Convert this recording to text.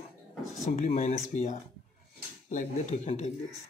Simply minus VR. Like that you can take this.